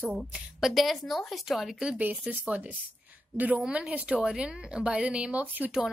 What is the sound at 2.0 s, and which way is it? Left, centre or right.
Speech, right.